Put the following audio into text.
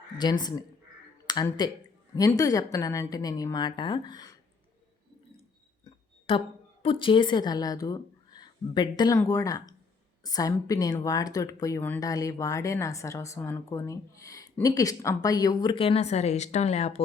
జెంట్స్ని. అంతే. ఎందుకు చెప్తున్నానంటే నేను ఈ మాట, తప్పు చేసేది అలాదు, బిడ్డలను కూడా సంపి నేను వాడితోటి పోయి ఉండాలి, వాడే నా సర్వస్వం అనుకొని నీకు ఇష్టం అబ్బాయి ఎవరికైనా సరే ఇష్టం లేకపోతే.